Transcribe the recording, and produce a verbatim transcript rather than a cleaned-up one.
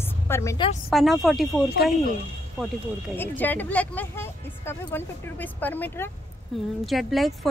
पर मीटर। पन्ना forty four का ही है, फोर्टी फोर का ही। एक जेट ब्लैक में है, इसका भी one fifty rupees per metre है। Jet black.